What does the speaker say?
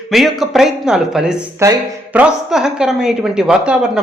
మీ యొక్క ప్రయత్నాలు ఫలిస్తాయి. ప్రోత్సాహకరమైనటువంటి వాతావరణం.